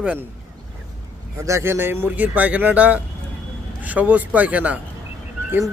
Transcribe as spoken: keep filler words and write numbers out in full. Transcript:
দেখেন এই মুরগির পায়খানাটা সবুজ পায়খানা, কিন্তু।